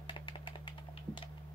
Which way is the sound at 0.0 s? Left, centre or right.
Left.